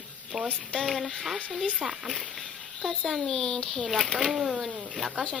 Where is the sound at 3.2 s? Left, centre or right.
Centre.